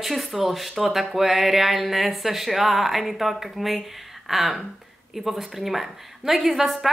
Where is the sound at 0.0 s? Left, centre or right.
Centre.